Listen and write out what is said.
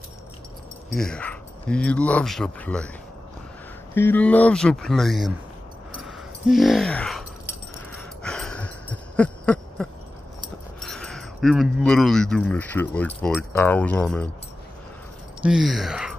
Yeah, he loves to play. He loves to playing. Yeah. We've been literally doing this shit like for like hours on end. Yeah.